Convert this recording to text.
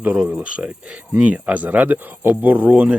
Здоров'я лишають. Ні, а заради оборони.